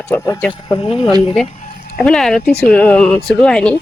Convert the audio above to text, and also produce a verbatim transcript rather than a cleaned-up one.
করবো, জপ করবো মন্দিরে। এখন আরতি শুরু শুরু হয়নি।